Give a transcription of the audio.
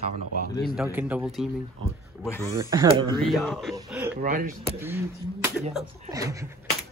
Wow. Me and Duncan double teaming. Oh, real. Riders 3 team. Yes.